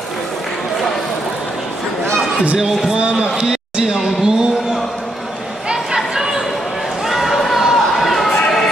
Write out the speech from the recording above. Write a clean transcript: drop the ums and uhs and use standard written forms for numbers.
0 point marqué, à rebours.